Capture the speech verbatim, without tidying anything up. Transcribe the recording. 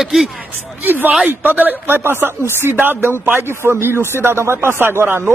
Aqui e vai, vai passar um cidadão, pai de família, um cidadão vai passar agora à noite.